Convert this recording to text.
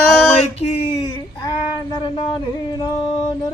वय की. आ, नर ना नी ना, नर.